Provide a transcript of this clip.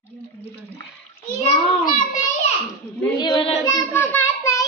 ये वाला।